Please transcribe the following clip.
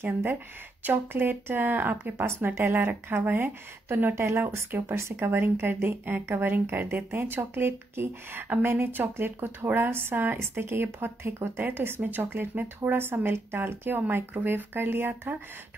के अंदर चॉकलेट, आपके पास न्यूटेला रखा हुआ है तो न्यूटेला उसके ऊपर से कवरिंग कर देते हैं चॉकलेट की। अब मैंने चॉकलेट को थोड़ा सा, इस तरीके ये बहुत थिक होता है तो इसमें चॉकलेट में थोड़ा सा मिल्क डाल के और माइक्रोवेव कर लिया था।